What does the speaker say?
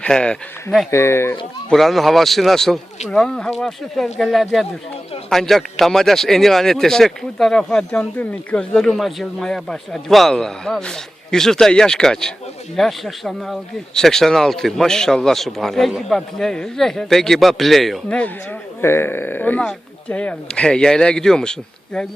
He. Ne? Buranın havası nasıl? Buranın havası fevkaladedir. Ancak tamadas eni desek. Bu tarafa döndüm mü gözlerim açılmaya başladı. Vallahi. Vallahi. Yusuf dayı yaş kaç? Yaş 86. 86. Maşallah subhanallah. Peki bak zehir. Peki bak pleo. Ne ya? Ona değil. He, yaylaya gidiyor musun?